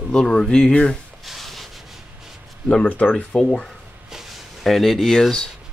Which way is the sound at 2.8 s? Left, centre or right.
Left.